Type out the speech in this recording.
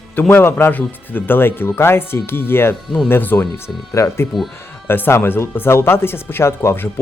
Тому я вам раджу летіти в далекі локації, які є, ну, не в зоні в самій. Треба, типу, саме залутатися спочатку, а вже